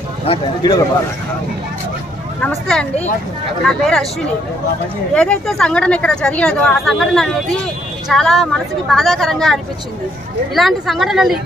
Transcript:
నమస్తే అండి, నా పేరు అశ్విని. ఏదైతే సంఘటన ఇక్కడ జరిగినదో ఆ సంఘటన అనేది చాలా మనసుకి బాధాకరంగా అనిపించింది. ఇలాంటి సంఘటనలు.